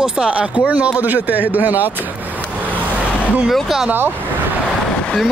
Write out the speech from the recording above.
Postar a cor nova do GTR do Renato no meu canal. E,